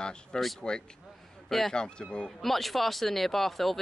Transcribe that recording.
Very quick, very comfortable. Much faster than the Abarth though.